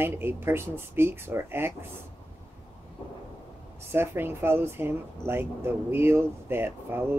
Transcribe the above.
A person speaks or acts, suffering follows him like the wheel that follows.